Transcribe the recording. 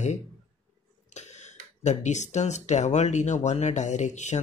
आहे. The distance travelled in a one direction.